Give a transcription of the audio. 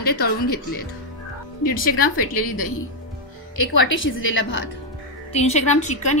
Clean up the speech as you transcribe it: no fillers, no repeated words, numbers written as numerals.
तळून घेतलेत, 150 ग्राम फेटलेली दही, 1 वाटी शिजलेला भात, 300 ग्राम चिकन.